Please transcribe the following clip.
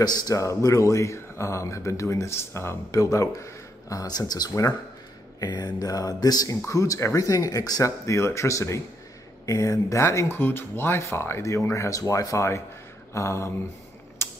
Just literally have been doing this build out since this winter. And this includes everything except the electricity. And that includes Wi-Fi. The owner has Wi-Fi.